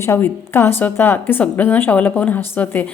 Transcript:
शाहू इतका हसत होता की सगळेजण शाहूला पाहून हसत होते.